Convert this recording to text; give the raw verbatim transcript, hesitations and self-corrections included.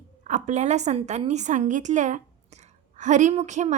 आपल्याला संतांनी सांगितल्या हरिमुखे.